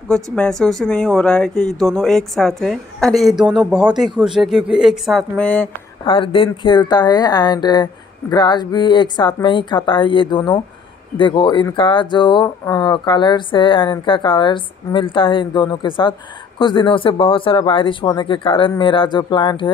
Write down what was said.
कुछ महसूस नहीं हो रहा है कि ये दोनों एक साथ है। एंड ये दोनों बहुत ही खुश है क्योंकि एक साथ में हर दिन खेलता है एंड ग्रास भी एक साथ में ही खाता है ये दोनों। देखो इनका जो कलर्स है एंड इनका कलर्स मिलता है इन दोनों के साथ। कुछ दिनों से बहुत सारा बारिश होने के कारण मेरा जो प्लांट है।